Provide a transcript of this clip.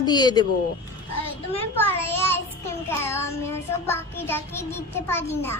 দিয়ে দেবো। তুমি পরে আইসক্রিম খাও, আমি ওসব বাকি টাকি দিতে পারি না।